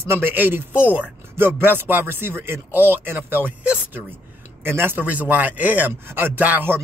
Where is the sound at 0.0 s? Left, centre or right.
Right.